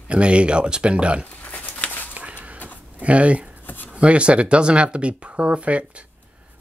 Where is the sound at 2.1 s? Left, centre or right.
Right.